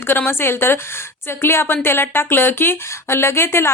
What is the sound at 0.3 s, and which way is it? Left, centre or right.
A woman's voice, left.